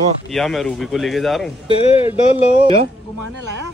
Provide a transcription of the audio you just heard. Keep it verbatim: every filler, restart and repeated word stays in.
या मैं रूबी को लेके जा रहा हूँ। डोलो क्या घुमाने लाया।